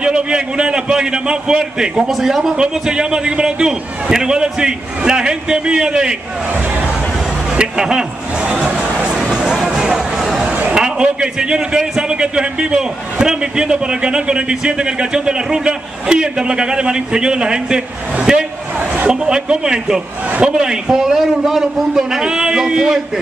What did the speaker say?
Óyelo bien, una de las páginas más fuertes. ¿Cómo se llama? ¿Cómo se llama? Dímelo tú. Te lo voy a decir. La gente mía de... Ajá. Ah, ok, señores, ustedes saben que esto es en vivo, transmitiendo para el canal 47 en el Cachón de la Rula y en Tablacagá de Manín. Señores, la gente de... ¿Cómo es esto? ¿Cómo ahí? Poderurbano.net, lo fuerte.